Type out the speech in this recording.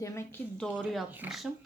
Demek ki doğru yapmışım.